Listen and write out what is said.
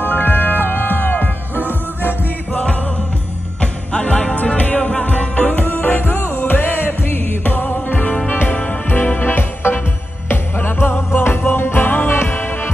Oh, groovy people. I like to be around groovy, groovy people. Ba-da-bum, bum, bum, bum.